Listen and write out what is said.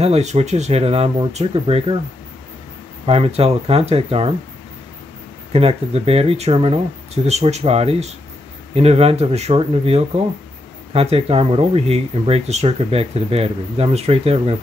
Headlight switches had an onboard circuit breaker, bimetallic contact arm, connected the battery terminal to the switch bodies. In the event of a short in the vehicle, contact arm would overheat and break the circuit back to the battery. To demonstrate that, we're going to